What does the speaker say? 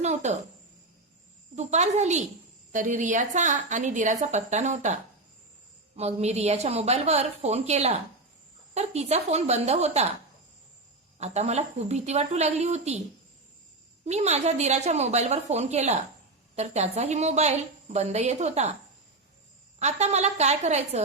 नव्हतं. दुपार झाली तरी रियाचा आणि दिराचा पत्ता नव्हता. मग मी रियाच्या मोबाईलवर फोन केला तर तिचा फोन बंद होता. आता मला खूप भीती वाटू लागली होती. मी माझ्या दिराच्या मोबाईलवर फोन केला तर त्याचाही मोबाईल बंद येत होता. आता मला काय करायचं?